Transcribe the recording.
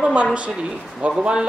মানুষেরই ভগবান।